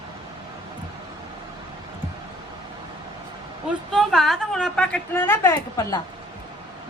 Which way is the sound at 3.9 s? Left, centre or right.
Centre.